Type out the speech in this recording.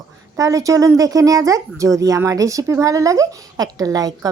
তাহলে চলুন দেখে নেওয়া যাক। যদি আমার রেসিপি ভালো লাগে একটা লাইক।